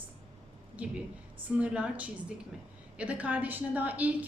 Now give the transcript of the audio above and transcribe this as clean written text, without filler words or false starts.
Gibi sınırlar çizdik mi? Ya da kardeşine daha ilk